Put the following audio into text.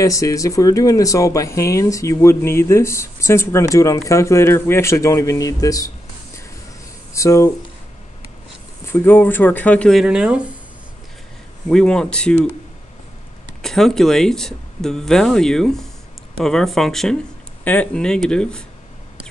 S is. If we were doing this all by hand, you would need this. Since we're going to do it on the calculator, we actually don't even need this. So if we go over to our calculator now, we want to calculate the value of our function at negative